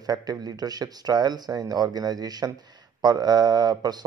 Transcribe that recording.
Effective leadership styles in organization.